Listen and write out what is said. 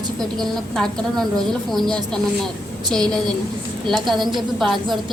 పెట్టుకెళ్ళినప్పుడు అక్కడ 2 రోజులు ఫోన్ చేస్తానన్నారు, చేయలేదండి. ఇలా కదని చెప్పి బాధపడుతూ.